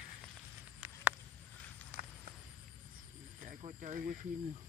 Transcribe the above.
Chạy coi chơi quay phim.